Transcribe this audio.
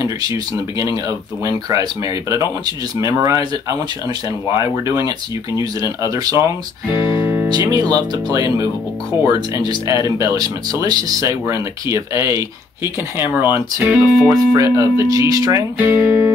Hendrix used in the beginning of The Wind Cries Mary, but I don't want you to just memorize it. I want you to understand why we're doing it so you can use it in other songs. Jimi loved to play in movable chords and just add embellishments. So let's just say we're in the key of A. He can hammer on to the fourth fret of the G string.